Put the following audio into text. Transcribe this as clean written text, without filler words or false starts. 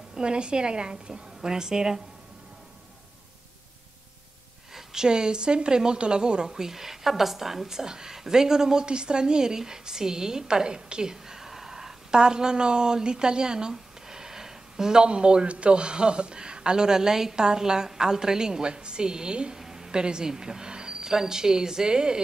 Buonasera, grazie. Buonasera. C'è sempre molto lavoro qui? Abbastanza. Vengono molti stranieri? Sì, parecchi. Parlano l'italiano? Non molto. Allora lei parla altre lingue? Sì. Per esempio? Francese.